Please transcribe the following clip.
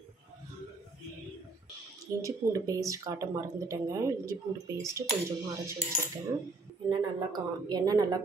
இஞ்சி பூண்டு பேஸ்ட் காட்ட மறந்துட்டேங்க. இஞ்சி பூண்டு பேஸ்ட்டு கொஞ்சமாக அரைச்சி வச்சுருக்கேன். எண்ணெய் நல்லா.